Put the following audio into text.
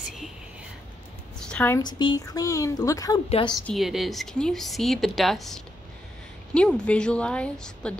See, it's time to be cleaned. Look how dusty it is. Can you see the dust? Can you visualize the